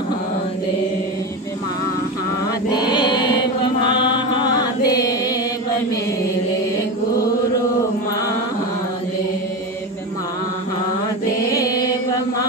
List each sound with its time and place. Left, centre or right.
2.8 s chant: centre
4.8 s chant: centre